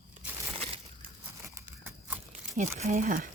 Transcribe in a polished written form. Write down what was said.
เห็ดไข่ค่ะ